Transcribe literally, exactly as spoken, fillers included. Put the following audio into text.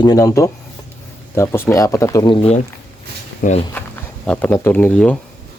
Nyo lang to. Tapos may apat na tornilyo yan. Yan. Apat na tornilyo.